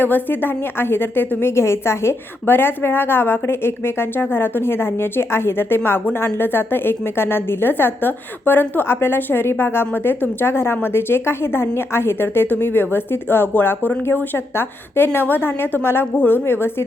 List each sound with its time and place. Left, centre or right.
0.0 s a woman's voice: left
14.3 s a woman's voice: left